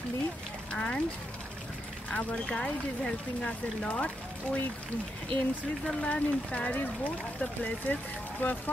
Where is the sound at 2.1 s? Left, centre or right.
Left.